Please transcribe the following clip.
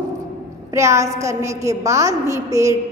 प्रयास करने के बाद भी पेड़।